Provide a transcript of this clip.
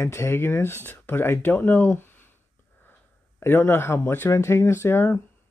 Antagonist, but I don't know how much of antagonists they are.